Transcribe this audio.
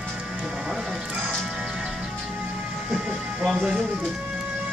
Нормально там всё? Вам зайдет, говорит.